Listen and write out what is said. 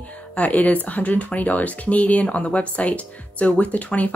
It is $120 Canadian on the website. So with the 25%